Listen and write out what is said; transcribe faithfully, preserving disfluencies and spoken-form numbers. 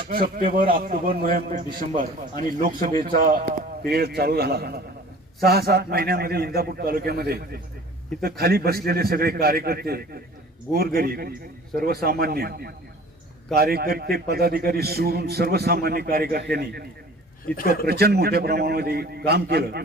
September, October, November, December आणि लोकसभेचा period चालू झाला. सहा सात महिन्यामध्ये इंदापूर तालुक्यामध्ये इथं खाली बसलेले सगळे कार्यकर्ते, गोरगरीब, सर्वसामान्य कार्यकर्ते, पदाधिकारी सोडून सर्वसामान्य कार्यकर्त्यांनी इतकं प्रचंड मोठ्या प्रमाणामध्ये काम केलं.